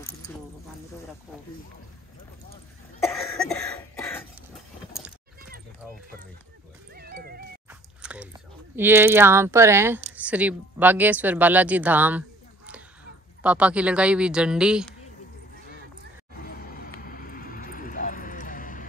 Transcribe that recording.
ये यहाँ पर हैं श्री बागेश्वर बालाजी धाम, पापा की लगाई हुई झंडी।